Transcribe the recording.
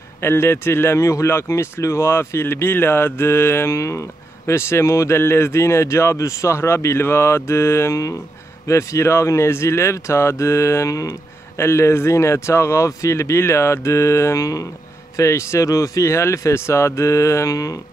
Elleti lem yuhlak misluha fil bilad. Ve semudellezine cabus sahra bil vad. Ve firavne zil evtad. Ellezine tagav fil bilad. Fe ekseru fihel fesad.